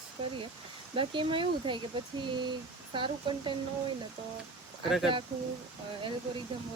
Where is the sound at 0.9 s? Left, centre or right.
Centre.